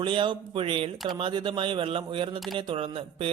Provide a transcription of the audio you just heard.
പുളിയാവ് പുഴയിൽ ക്രമാതീതമായി വെള്ളം ഉയർന്നതിനെ തുടർന്ന്.